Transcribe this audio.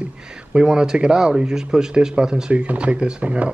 We want to take it out, you just push this button so you can take this thing out.